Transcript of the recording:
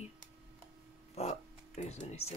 But there's only